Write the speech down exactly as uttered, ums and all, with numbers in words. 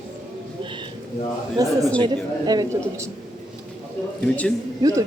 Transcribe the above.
Nasılsın Elif? Evet, YouTube için. Kim için? YouTube.